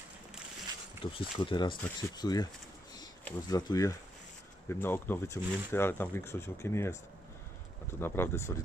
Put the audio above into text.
To wszystko teraz tak się psuje, rozlatuje. Jedno okno wyciągnięte, ale tam większość okien jest. A to naprawdę solidne.